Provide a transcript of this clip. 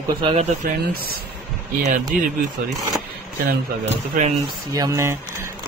आपको स्वागत है फ्रेंड्स, ये RG review sorry channel में स्वागत है। तो फ्रेंड्स ये हमने